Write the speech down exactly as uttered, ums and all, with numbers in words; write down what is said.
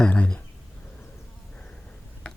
อะไรเนี่ย